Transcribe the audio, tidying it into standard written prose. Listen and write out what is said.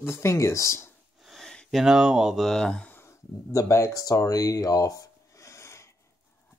The thing is, you know, all the backstory of